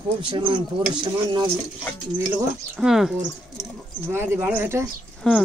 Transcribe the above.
खूब सामान, पूरा सामान ना मिल गो। और बाद बाड़ो हेठे।